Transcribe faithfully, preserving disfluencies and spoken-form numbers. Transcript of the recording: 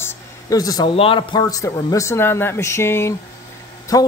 There was just a lot of parts that were missing on that machine. Total.